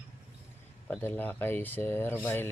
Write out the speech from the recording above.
Padala kay Sir Baile.